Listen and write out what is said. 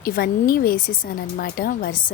ఇవన్నీ వేసేసాను అనమాట వరుస.